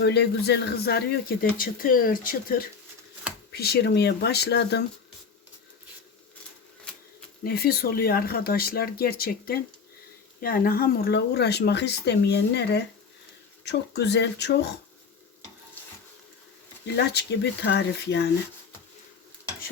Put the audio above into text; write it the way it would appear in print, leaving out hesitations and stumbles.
Öyle güzel kızarıyor ki de çıtır çıtır pişirmeye başladım. Nefis oluyor arkadaşlar gerçekten. Yani hamurla uğraşmak istemeyenlere çok güzel, çok ilaç gibi tarif yani.